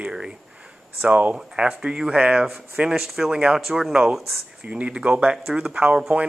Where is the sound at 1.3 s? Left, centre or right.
Centre.